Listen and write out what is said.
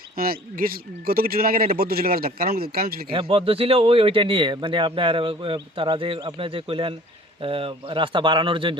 মানে গত কিছুদিন আগে না এটা বদ্ধ ছিল গাছটা, কারণ কারণ ছিল কি? হ্যাঁ, বদ্ধ ছিল ওইটা নিয়ে, মানে আপনার তারা যে আপনার যে কইলেন রাস্তা বাড়ানোর জন্য।